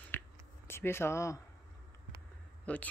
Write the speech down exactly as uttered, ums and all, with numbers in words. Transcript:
집에서 요.